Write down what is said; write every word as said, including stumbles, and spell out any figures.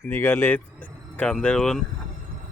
निघाले आहेत कांदळवन.